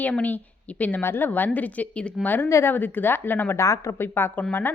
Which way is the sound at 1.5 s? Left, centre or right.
Left.